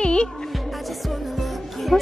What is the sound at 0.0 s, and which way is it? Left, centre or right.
Music, left.